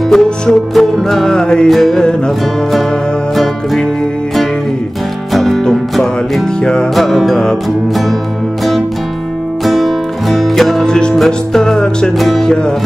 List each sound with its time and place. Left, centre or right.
0.1 s music: centre
1.7 s music: centre
5.3 s music: centre
6.6 s music: centre
7.0 s music: centre
9.7 s music: centre
10.9 s music: centre
12.2 s music: centre